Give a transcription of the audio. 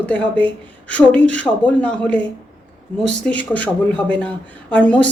হতে হবে। শরীর সবল না হলে মস্তিষ্ক সবল হবে না, আর।